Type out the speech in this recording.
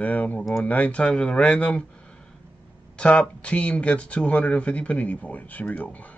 Down. We're going 9 times in the random. Top team gets 250 Panini points. Here we go.